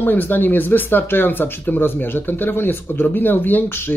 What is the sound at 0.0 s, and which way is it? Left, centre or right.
Speech, left.